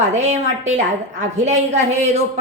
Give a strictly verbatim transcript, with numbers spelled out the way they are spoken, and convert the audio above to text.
അതേ മട്ടിൽ അഖിലൈകഹേതു.